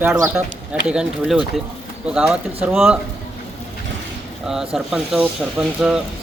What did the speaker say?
Pad वाटप या ठिकाणी ठेवले होते. तो गावातील सर्व सरपंच, उपसरपंच.